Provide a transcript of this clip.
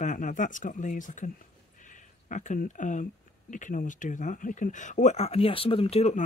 Now that's got leaves. You can always do that. You can. Oh, yeah, some of them do look nice.